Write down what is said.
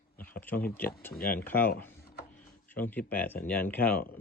นะครับ ช่องที่ 7 สัญญาณเข้า ช่องที่ 8 สัญญาณเข้า